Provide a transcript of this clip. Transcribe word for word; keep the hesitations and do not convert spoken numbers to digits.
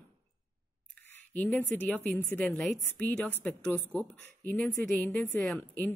Intensity of incident light, speed of spectroscope, intensity intensity.